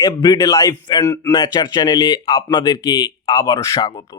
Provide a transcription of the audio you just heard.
Everyday life and nature চ্যানেলে আপনাদেরকে আবারও স্বাগত।